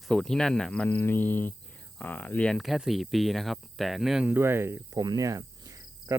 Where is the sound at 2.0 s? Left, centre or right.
Left.